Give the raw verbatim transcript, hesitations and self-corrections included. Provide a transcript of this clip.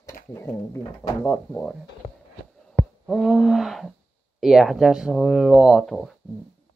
You can build a lot more. Uh, yeah, there's a lot of.